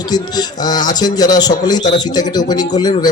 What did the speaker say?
আছেন যারা সকলেই, তারা ফিতা কেটে ওপেনিং করলেন।